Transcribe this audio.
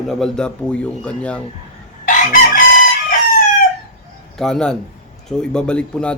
Nabalda po yung kanyang kanan. So ibabalik po natin.